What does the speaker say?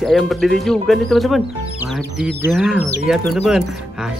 Ayam berdiri juga nih teman-teman. Wadidaw, lihat teman-teman.